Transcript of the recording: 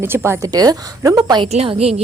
பார்த்துட்டு ரொம்ப பயத்துல அங்கேயும்.